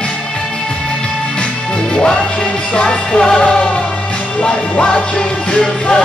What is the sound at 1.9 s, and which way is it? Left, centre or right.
Music, left.